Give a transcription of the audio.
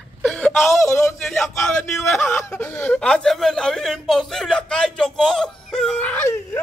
Ahora, don Ciriaco ha venido a hacerme la vida imposible acá en Chocó. Ay.